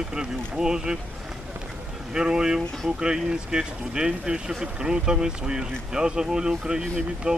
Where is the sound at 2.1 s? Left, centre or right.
Centre.